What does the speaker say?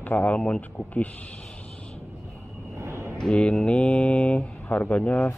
Almond Cookies. Ini harganya